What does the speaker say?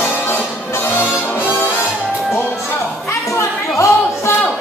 Whole self. Everyone, Your whole self.